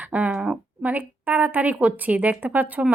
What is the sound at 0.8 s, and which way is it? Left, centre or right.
Speech, right.